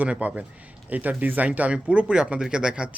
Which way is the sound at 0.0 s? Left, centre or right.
Right.